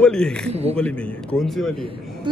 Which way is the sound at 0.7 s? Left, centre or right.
Centre.